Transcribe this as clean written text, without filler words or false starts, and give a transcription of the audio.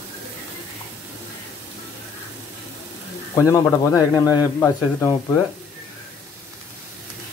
கொஞ்சமாக போட்டால் போதும், ஏற்கனவே சேர்த்துட்டோம் உப்பு.